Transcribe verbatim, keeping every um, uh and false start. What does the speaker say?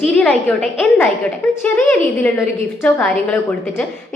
Material ആയിക്കോട്ടെ, എന്തായിക്കോട്ടെ, അങ്ങനെ ചെറിയ രീതിയിലുള്ള ഒരു ഗിഫ്റ്റോ കാര്യങ്ങളോ കൊടുത്തിട്ട്.